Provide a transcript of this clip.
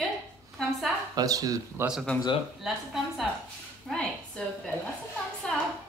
Good? Thumbs up? Lots of thumbs up. Lots of thumbs up. Right, so if there are lots of thumbs up,